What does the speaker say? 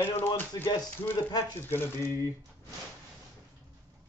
Anyone wants to guess who the patch is going to be?